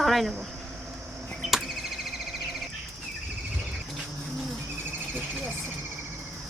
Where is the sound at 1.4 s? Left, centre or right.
Centre.